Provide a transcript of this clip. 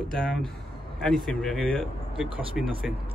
Down, anything really that cost me nothing.